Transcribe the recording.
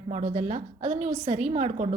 ಮಾಡೋದಲ್ಲ, ಅದನ್ನು ನೀವು ಸರಿ ಮಾಡಿಕೊಂಡು.